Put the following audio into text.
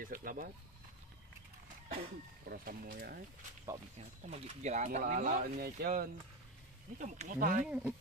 Sa labat. Orasan mo ya ay. Magigilata. Mula alaan niya dyan. Hindi ka mo tayo.